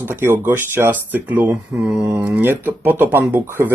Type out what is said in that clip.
Takiego gościa z cyklu Nie to, po to Pan Bóg.